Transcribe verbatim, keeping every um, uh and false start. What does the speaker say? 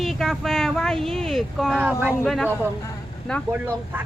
กาแฟไหว้ยี่กอฮงด้วยนะ เนาะ บนโรงพัก。